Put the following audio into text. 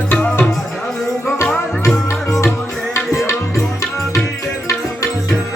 મુખવાસ કરો ને.